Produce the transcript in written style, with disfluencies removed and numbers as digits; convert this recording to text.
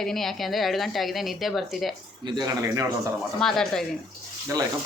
ಇದ್ದೀನಿ, ಯಾಕೆಂದರೆ 2 ಗಂಟೆ ಆಗಿದೆ, ನಿದ್ದೆ ಬರ್ತಿದೆ. ನಿದ್ದೆ ಕಣ್ಣಲ್ಲಿ ಎಣ್ಣೆ ಹೊಡೆದಂತಾರ. ಮಾತಾಡ್ತಾ ಇದ್ದೀನಿ. ಎಲ್ಲ.